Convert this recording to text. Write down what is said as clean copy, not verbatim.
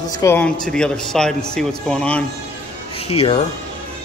Let's go on to the other side and see what's going on here.